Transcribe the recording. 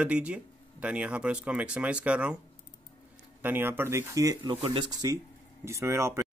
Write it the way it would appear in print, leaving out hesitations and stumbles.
दीजिए। Then यहाँ पर इसको मैक्सिमाइज कर रहा हूँ। Then यहाँ पर देखिए लोकल डिस्क सी जिसमें मेरा ऑपरेट।